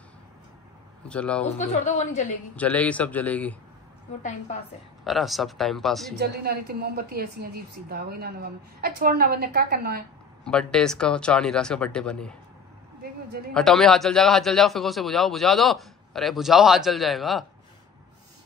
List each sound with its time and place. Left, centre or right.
1.0 s a man's voice: centre
1.6 s a woman's voice: centre
2.5 s a man's voice: centre
5.0 s a man's voice: centre
6.1 s a woman's voice: right
10.4 s a man's voice: centre
13.5 s a man's voice: centre